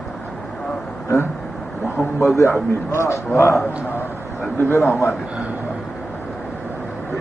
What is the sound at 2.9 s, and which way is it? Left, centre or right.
Speech, left.